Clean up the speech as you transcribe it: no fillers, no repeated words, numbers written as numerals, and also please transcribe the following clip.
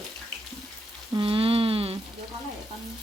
Đưa con này để con.